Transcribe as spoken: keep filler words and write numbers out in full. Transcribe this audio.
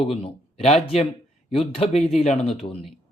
പോകുന്നു. രാജ്യം യുദ്ധഭീതിയിലാണെന്ന് തോന്നി.